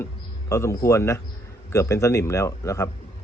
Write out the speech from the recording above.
พอสมควรนะเกือบเป็นสนิมแล้วนะครับ